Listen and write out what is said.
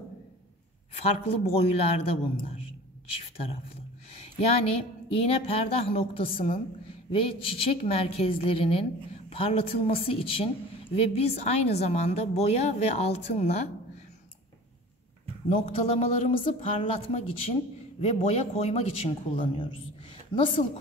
Farklı boylarda bunlar. Çift taraflı. Yani iğne perdah noktasının ve çiçek merkezlerinin parlatılması için ve biz aynı zamanda boya ve altınla noktalamalarımızı parlatmak için ve boya koymak için kullanıyoruz. Nasıl?